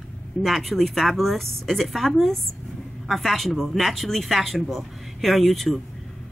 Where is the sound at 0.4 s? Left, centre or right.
Centre.